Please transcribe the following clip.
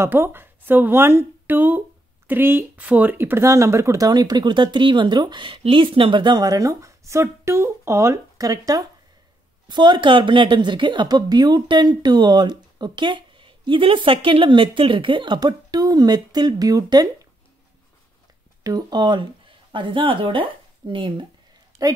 பார்ப்போம். ஸோ 1 2 3 4 இப்படி தான் நம்பர் கொடுத்தாகணும். இப்படி கொடுத்தா 3 வந்துடும், லீஸ்ட் நம்பர் தான் வரணும். ஸோ 2 ஆல் கரெக்டாக 4 கார்பன் ஆட்டம்ஸ் இருக்குது. அப்போ பியூட்டன் 2 ஆல். ஓகே, இதில் செகண்டில் மெத்தில் இருக்குது. அப்போ 2 மெத்தில் பியூட்டன் 2 ஆல், அதுதான் அதோட நேம். ரைட்.